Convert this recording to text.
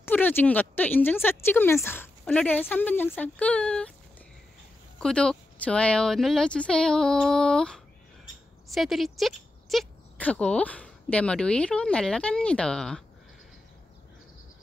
부러진 것도 인증샷 찍으면서 오늘의 3분 영상 끝. 구독, 좋아요 눌러주세요. 새들이 찍찍 하고 내 머리 위로 날아갑니다.